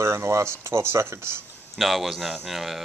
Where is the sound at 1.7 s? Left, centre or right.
Centre.